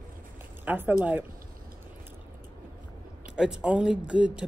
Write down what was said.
I feel like it's only good to